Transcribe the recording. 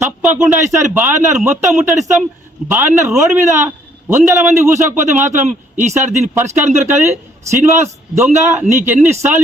తప్పకుండా ఈసారి బార్నర్ మొత్తం ముట్టడిస్తాం. బార్నర్ రోడ్డు మీద వందల మంది కూర్చోకపోతే మాత్రం ఈసారి దీనికి పరిష్కారం దొరకది. శ్రీనివాస్ దొంగ, నీకు ఎన్నిసార్లు.